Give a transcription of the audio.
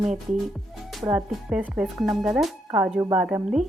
మేతి. ఇప్పుడు ఆ thick paste వేసుకున్నాం కదా కాజు బాదంది.